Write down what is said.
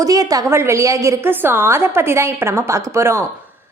புதிய தகவல் வெளியாகி இருக்கு. ஸோ அதை பத்தி தான் இப்போ நம்ம பார்க்க போறோம்.